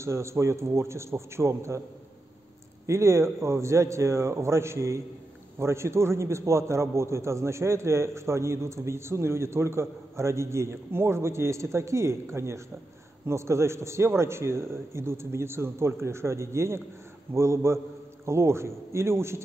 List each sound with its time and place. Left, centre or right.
0.0 s a man's voice: right
2.9 s a man's voice: right